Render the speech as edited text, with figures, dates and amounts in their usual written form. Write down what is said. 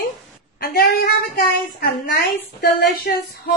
And there you have it, guys, a nice, delicious